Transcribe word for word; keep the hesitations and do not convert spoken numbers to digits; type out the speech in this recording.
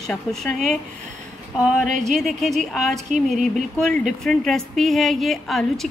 खुश रहें। और ये देखें जी, आज की मेरी बिल्कुल डिफरेंट रेसिपी है ये आलू।